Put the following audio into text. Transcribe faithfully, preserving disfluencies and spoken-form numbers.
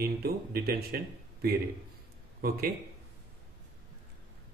Into detention period. Okay.